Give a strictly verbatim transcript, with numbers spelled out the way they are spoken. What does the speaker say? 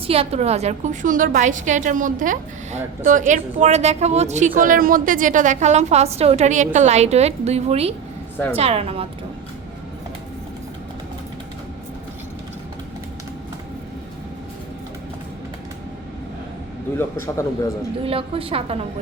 ছিয়াত্তর হাজার। খুব সুন্দর বাইশ ক্যারেটের মধ্যে। তো এরপরে দেখাবো শিকলের মধ্যে, যেটা দেখালাম ফার্স্টে ওটারই একটা লাইট ওয়েট, দুই ভরি চার আনা মাত্র। দুই লক্ষ সাতানব্বই হাজার। দুই লক্ষ সাতানব্বই।